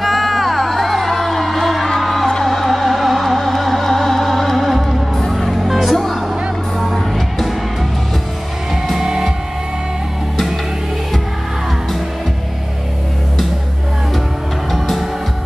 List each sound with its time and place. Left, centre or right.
0.0 s music: centre
9.0 s music: right
14.7 s music: centre